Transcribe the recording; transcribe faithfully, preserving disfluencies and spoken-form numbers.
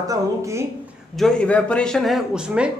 हूं कि जो इवेपोरेशन है उसमें।